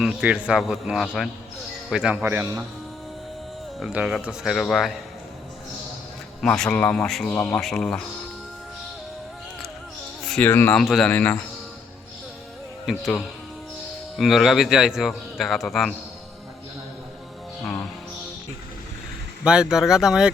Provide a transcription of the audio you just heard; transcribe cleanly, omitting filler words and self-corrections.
পীর সাহেব হতনো আছেন, কইতাম পারিয়ান না। দরগা তো সাইরো ভাই, মাশাল্লাহ মাশাল্লাহ মাশাল্লাহ। পীরের নাম তো জানি না, কিন্তু তুমি দরগা ভিতরে আইছো দেখা তো তান। ভাই, দরগাত আমার।